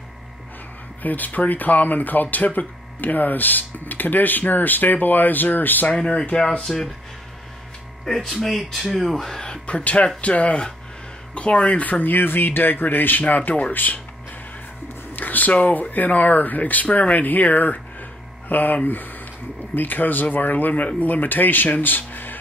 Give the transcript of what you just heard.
It's pretty common, called conditioner, stabilizer, cyanuric acid. It's made to protect chlorine from UV degradation outdoors. So in our experiment here, because of our limitations,